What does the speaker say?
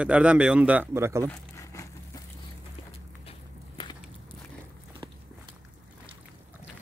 Evet, Erdem Bey, onu da bırakalım.